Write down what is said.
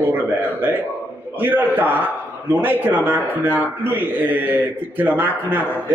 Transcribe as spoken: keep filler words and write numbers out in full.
Colore verde. In realtà non è che la macchina, lui, eh, che la macchina.